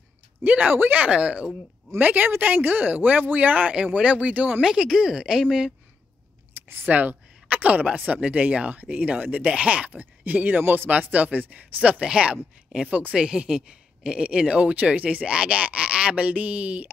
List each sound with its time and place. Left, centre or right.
0.5 s speech: right
2.0 s speech: right
4.5 s a woman's voice: centre
6.7 s a woman's voice: right
9.8 s speech: right
11.8 s a woman's voice: right